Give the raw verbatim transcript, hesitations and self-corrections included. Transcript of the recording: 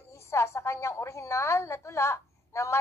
Isa sa kanyang orihinal na tula na may